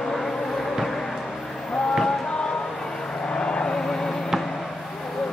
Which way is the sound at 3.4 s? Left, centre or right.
Left.